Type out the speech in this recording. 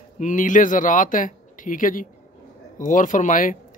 नीले ज़रात हैं, ठीक है जी, गौर फरमाएँ।